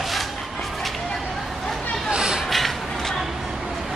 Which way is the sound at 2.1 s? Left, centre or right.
Centre.